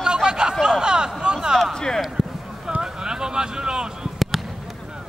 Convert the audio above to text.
Uwaga, strona, strona! Brawo, Maziulosz!